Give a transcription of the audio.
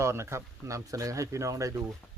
อนนะครับนำเสนอให้พี่น้องได้ดู